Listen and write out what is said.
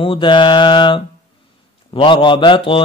هدى. وربطنا.